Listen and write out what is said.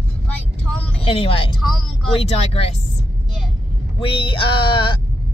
Like Tom. Anyway, Tom got, we digress. Yeah. We are.